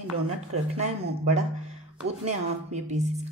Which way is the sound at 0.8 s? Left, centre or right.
Centre.